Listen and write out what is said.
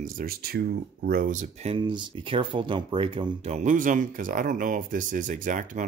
There's two rows of pins. Be careful, don't break them, don't lose them, because I don't know if this is exact amount